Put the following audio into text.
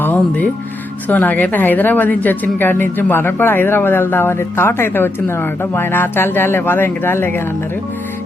బాగుంది. సో నాకైతే హైదరాబాద్ నుంచి వచ్చిన కాడి నుంచి మనం కూడా హైదరాబాద్ వెళ్దామనే థాట్ అయితే వచ్చిందనమాట. మా ఆయన చాలు చాలే పద ఇంక చాలే కానీ అన్నారు.